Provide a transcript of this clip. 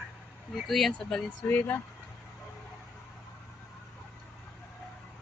Dito yan sa Valenzuela.